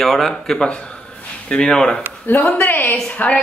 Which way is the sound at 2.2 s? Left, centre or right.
Left.